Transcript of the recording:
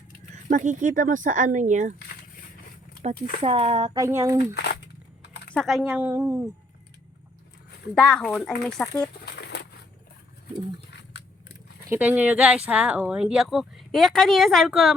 Makikita mo sa ano niya, pati sa kanyang dahon ay may sakit. Kita niyo guys ha. Oh, hindi ako. Kaya kanina sabi ko.